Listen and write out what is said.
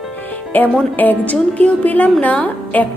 এমন একজনকেও পেলাম না। এক।